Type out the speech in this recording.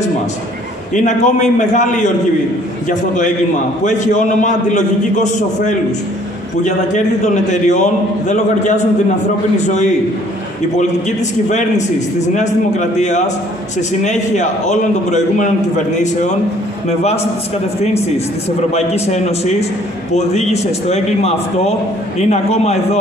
Μας. Είναι ακόμη μεγάλη η οργή για αυτό το έγκλημα που έχει όνομα τη λογική κόστους-οφέλους, που για τα κέρδη των εταιριών δεν λογαριάζουν την ανθρώπινη ζωή. Η πολιτική της κυβέρνησης της Νέας Δημοκρατίας, σε συνέχεια όλων των προηγούμενων κυβερνήσεων, με βάση τις κατευθύνσεις της Ευρωπαϊκής Ένωσης που οδήγησε στο έγκλημα αυτό, είναι ακόμα εδώ.